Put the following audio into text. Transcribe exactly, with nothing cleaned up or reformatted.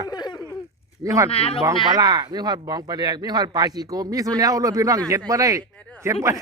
มีฮอดบองปลาร้ามีฮอดบองปลาแดกมีฮอดปลาขี้โกมีสุแนวเลยพี่น้องเฮ็ดบ่ได้เฮ็ดบ่